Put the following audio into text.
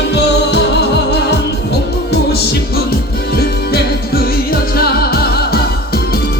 한번 보고 싶은 그때 그 여자.